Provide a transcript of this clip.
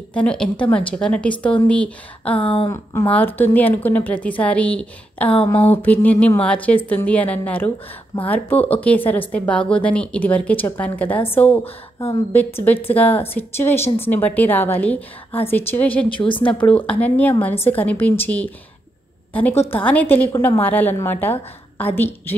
తను ఎంత మంచిగా నటిస్తోంది, మారుతుంది అనుకున్న ప్రతిసారి మా ఒపీనియన్ని మార్చేస్తుంది అని అన్నారు. మార్పు ఒకేసారి వస్తే బాగోదని ఇదివరకే చెప్పాను కదా. సో బిట్స్ బిట్స్గా సిచ్యువేషన్స్ని బట్టి రావాలి. ఆ సిచ్యువేషన్ చూసినప్పుడు అనన్య మనసు కనిపించి తనకు తానే తెలియకుండా మారాలన్నమాట. అది.